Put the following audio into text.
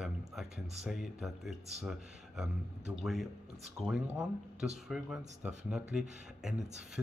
I can say that it's the way it's going on, this fragrance, definitely, and it's